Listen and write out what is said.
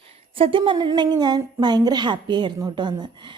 സത്യം പറഞ്ഞിട്ടുണ്ടെങ്കിൽ ഞാൻ ഭയങ്കര ഹാപ്പി ആയിരുന്നു കേട്ടോ അന്ന്.